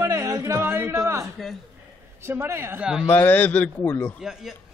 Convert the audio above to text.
Marea, él graba, él graba. Se marea. Me marea el culo.